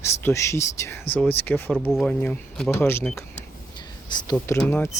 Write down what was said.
106 заводське фарбування, багажник 113.